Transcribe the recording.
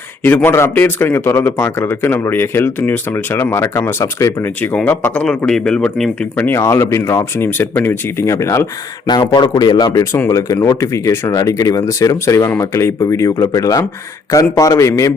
இது போன்ற அப்டேட்ஸ்களை நீங்கள் தொடர்ந்து பார்க்கறதுக்கு நம்மளுடைய ஹெல்த் நியூஸ் தமிழ் சேனலை மறக்காம சப்ஸ்கிரைப் பண்ணி வச்சுக்கோங்க. பக்கத்தில் இருக்கக்கூடிய பெல் பட்டனையும் கிளிக் பண்ணி ஆல் அப்படின்ற ஆப்ஷனையும் செட் பண்ணி வச்சுக்கிட்டீங்க அப்படின்னா நாங்கள் போடக்கூடிய எல்லா அப்டேட்ஸும் உங்களுக்கு நோட்டிஃபிகேஷன் அடிக்கடி வந்து சேரும். சரி வாங்க மக்களை, இப்போ வீடியோக்குள்ளே போயிடலாம். கண் பார்வை.